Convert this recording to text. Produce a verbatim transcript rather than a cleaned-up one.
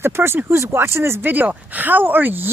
The person who's watching this video, how are you?